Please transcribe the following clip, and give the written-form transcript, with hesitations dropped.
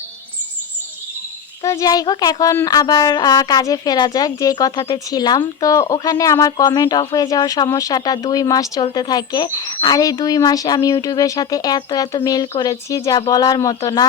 তো যাই হোক, এখন আবার কাজে ফেরা যাক, যে কথাতে ছিলাম। তো ওখানে আমার কমেন্ট অফ হয়ে যাওয়ার সমস্যাটা 2 মাস চলতে থাকে। আর এই 2 মাসে আমি ইউটিউবের সাথে এত এত মেল করেছি যা বলার মতো না।